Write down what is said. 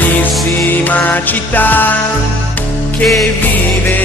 Bellissima città che vive.